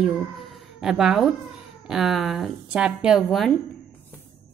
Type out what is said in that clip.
You about chapter 1.